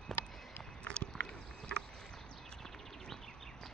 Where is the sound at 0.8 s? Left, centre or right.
Left.